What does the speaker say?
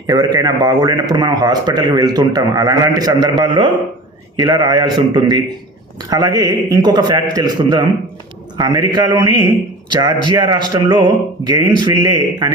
ఎవరికైనా బాగోలేనప్పుడు మనం హాస్పిటల్కి వెళ్తుంటాం. అలాంటి సందర్భాల్లో ఇలా రాయాల్సి ఉంటుంది. అలాగే ఇంకొక ఫ్యాక్ట్ తెలుసుకుందాం. అమెరికాలోని జార్జియా రాష్ట్రంలో గెయిన్స్విల్లే అనే